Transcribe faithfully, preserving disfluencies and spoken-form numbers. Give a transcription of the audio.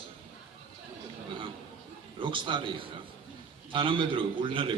აჰა. როკსტარია რა. თანამედროვე კულინარია.